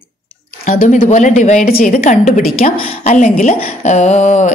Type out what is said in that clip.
അതും ഇതുപോലെ ഡിവൈഡ് ചെയ്ത് കണ്ടുപിടിക്കാം. അല്ലെങ്കിൽ